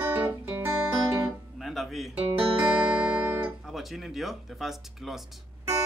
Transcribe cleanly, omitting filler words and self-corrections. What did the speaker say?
Unaenda V. Hapo chini ndio the first closed.